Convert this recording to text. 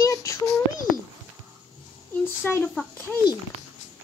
A tree inside of a cave.